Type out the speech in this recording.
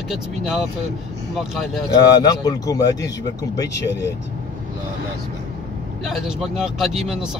كاتبينها في مقالات. أنا نقول لكم هذه نجيب لكم بيت شعري هذه. لا لا اسمع. لا، علاش جبرناها قديما.